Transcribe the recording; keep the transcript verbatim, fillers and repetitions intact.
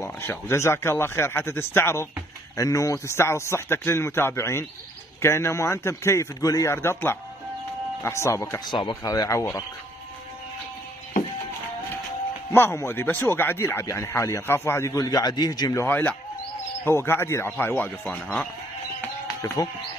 ما شاء الله، جزاك الله خير. حتى تستعرض انه تستعرض صحتك للمتابعين، كأنما انت مكيف تقول إيه أريد اطلع. أعصابك أعصابك، هذا يعورك. ما هو مؤذي، بس هو قاعد يلعب يعني حاليا. خاف واحد يقول قاعد يهجم له هاي، لا هو قاعد يلعب. هاي واقف أنا، ها شوفوا.